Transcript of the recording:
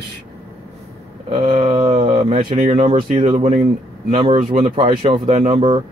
Match any of your numbers to either the winning numbers, win the prize shown for that number.